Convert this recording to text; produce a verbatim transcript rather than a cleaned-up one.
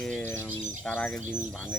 উম, তার আগের দিন ভাঙে।